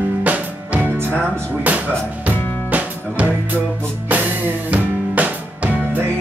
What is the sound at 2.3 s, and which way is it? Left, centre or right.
Music, right.